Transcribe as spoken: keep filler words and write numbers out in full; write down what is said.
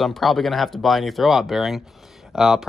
I'm probably gonna have to buy a new throwout bearing. Uh,